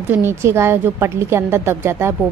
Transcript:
जो नीचे का है जो पटली के अंदर दब जाता है वो।